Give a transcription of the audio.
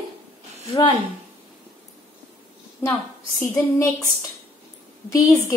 Run. Now see the next. B is given.